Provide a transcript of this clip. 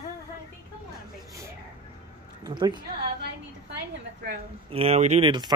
I think he'll want a big chair. I think. Yeah, I need to find him a throne. Yeah, we do need to find.